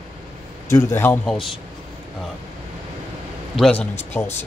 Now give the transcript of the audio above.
due to the Helmholtz resonance pulses.